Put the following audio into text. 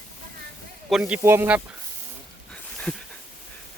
กลกี่ปวมครับ